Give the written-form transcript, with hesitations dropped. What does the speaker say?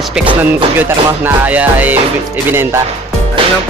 Specs ng computer mo na ibinenta? Ano lang.